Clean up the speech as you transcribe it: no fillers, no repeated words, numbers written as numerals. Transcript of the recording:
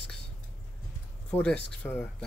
Four discs for